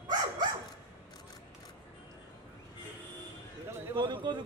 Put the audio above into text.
रुको रुको।